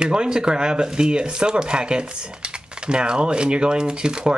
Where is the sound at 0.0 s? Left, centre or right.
Right.